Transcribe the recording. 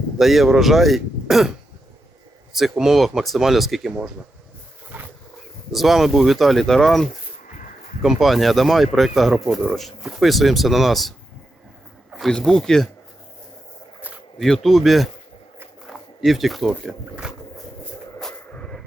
Дає врожай в цих умовах максимально скільки можна. З вами був Віталій Таран, компанія Адама і проект Агроподорож. Підписуємося на нас в Фейсбуці, в Ютубі і в Тіктокі.